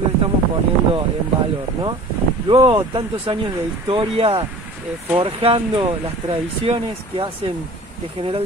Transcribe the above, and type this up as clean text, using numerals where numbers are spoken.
Lo estamos poniendo en valor, ¿no? Luego, tantos años de historia forjando las tradiciones que hacen que General